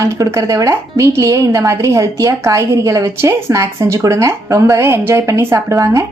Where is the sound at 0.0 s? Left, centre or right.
Right.